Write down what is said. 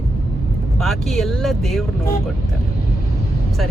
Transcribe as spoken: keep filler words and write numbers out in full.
ಬಾಕಿ ಎಲ್ಲ ದೇವ್ರು ನೋಡ್ಕೊಳ್ತಾರೆ. ಸರಿ.